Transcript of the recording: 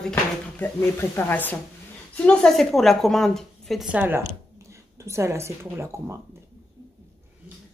Avec mes préparations. Sinon, ça, c'est pour la commande. Faites ça là. Tout ça là, c'est pour la commande.